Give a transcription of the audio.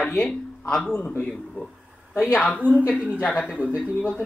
জ্বালিয়ে আগুন হয়ে উঠব। তাই আগুনকে তিনি জাগাতে বলতেন, তিনি বলতেন।